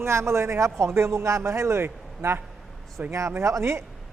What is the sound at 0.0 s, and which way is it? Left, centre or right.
A man's voice, right.